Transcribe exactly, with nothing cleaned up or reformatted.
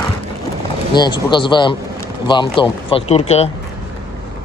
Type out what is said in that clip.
Nie wiem, czy pokazywałem Wam tą fakturkę.